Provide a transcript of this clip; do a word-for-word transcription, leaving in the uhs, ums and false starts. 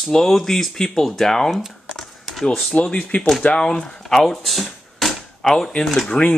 Slow these people down. They will slow these people down out, out in the green.